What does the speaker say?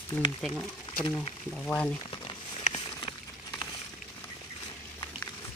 Tengok penuh bawah nih.